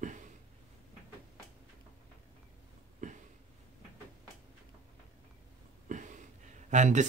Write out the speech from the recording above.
And this